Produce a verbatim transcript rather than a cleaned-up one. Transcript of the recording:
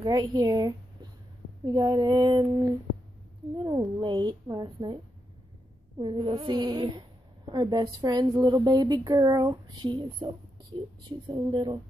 Right here. We got in a little late last night. We're gonna go see our best friend's little baby girl. She is so cute. She's so little.